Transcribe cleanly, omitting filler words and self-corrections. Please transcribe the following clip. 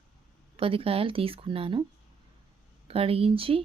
10 కాయలు తీసుకున్నాను. కడిగించి.